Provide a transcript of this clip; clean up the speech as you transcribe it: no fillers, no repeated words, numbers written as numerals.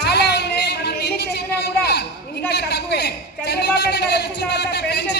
చాలా ఉన్నాయి. మనం ఎన్ని చెప్పినా కూడా ఇంకా తక్కువే. చంద్రబాబు నాయుడు గారు వచ్చిన తర్వాత పెన్షన్.